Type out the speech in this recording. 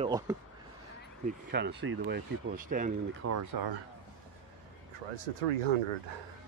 You can kind of see the way people are standing in the cars are. Chrysler 300.